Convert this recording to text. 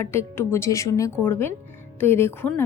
একটু বুঝে শুনে করবেন। তো এই দেখুন।